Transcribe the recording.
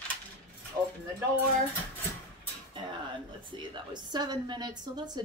Open the door, and let's see, that was 7 minutes, so that's a